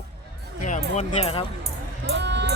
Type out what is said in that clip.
แท้ม้วนแท้ครับ